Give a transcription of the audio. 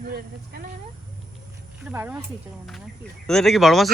এটা 12 মাসে মনে হয় নাকি? এটা কি 12 মাসে?